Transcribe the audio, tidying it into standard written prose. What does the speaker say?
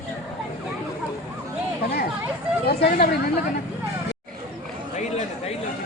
ஒரு செகண்ட் அப்படி நின்னுக்கண்ணே.